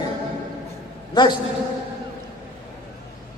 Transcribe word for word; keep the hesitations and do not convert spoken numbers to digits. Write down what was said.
Next.